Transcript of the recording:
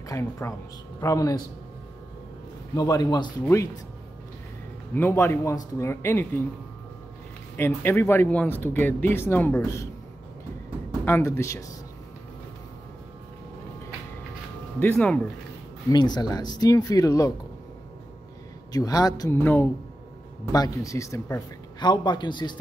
Kind of problems. The problem is nobody wants to read, nobody wants to learn anything, and everybody wants to get these numbers under the chest. This number means a lot. Steamfitter Loco. You had to know vacuum system perfect. How vacuum system